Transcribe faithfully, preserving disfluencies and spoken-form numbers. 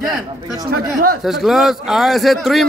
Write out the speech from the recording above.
Touch him again. Touch gloves. All right, I said three.